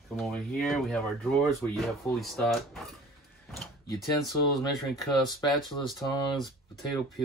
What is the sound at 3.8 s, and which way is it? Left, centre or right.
Speech, centre.